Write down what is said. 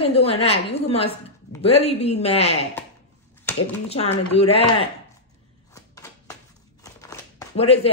Doing that, you must really be mad if you trying to do that. What is it?